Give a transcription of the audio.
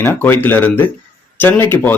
குவைத்திலிருந்து சென்னைக்கு.